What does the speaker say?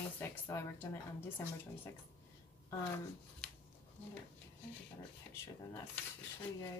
26th, so I worked on it on December 26th. I wonder if I find a better picture than this to show you guys.